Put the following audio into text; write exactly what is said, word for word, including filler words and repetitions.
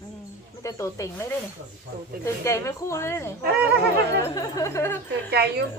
ไม่แต่ตัวเต็งเลยเด้นี่ ถึงใจไม่คู่เลยเด้นี่ คือใจอยู่